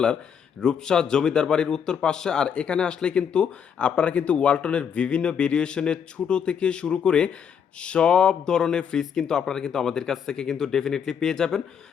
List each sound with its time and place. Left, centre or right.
0.6 s speech: centre